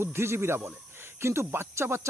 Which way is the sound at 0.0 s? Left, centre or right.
Right.